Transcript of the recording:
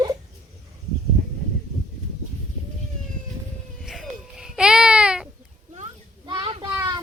হ্যাঁ।